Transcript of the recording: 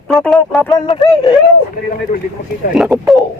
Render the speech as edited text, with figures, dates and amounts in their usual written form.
Plapla, plapla, laki. Ayan. Naku po.